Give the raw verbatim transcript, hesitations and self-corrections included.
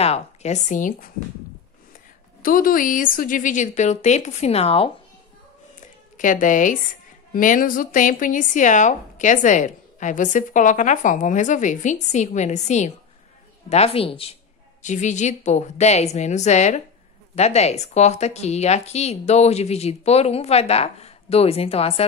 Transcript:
Que é cinco. Tudo isso dividido pelo tempo final, que é dez, menos o tempo inicial, que é zero. Aí você coloca na forma, vamos resolver. vinte e cinco menos cinco dá vinte. Dividido por dez menos zero dá dez. Corta aqui. Aqui, dois dividido por um vai dar dois. Então, a